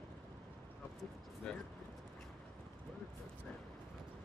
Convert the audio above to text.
Да.